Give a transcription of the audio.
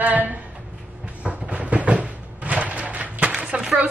Then some frozen